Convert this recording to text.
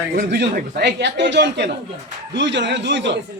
ওখানে দুইজন থাকবে স্যার। এতজন কেন? দুইজন, এখানে দুইজন।